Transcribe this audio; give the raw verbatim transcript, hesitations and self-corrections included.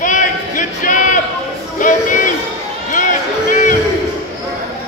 Fight. Good job. Go move. Good move.